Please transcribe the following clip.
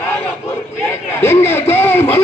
எங்கள் தோழர்.